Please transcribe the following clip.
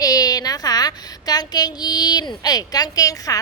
นะคะ กางเกงยีน เอ้ยกางเกงขา